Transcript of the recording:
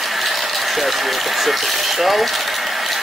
Сейчас я это все помешал.